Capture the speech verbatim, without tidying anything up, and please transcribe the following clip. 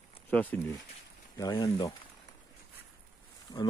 Ça, c'est nul. Il n'y a rien dedans. Un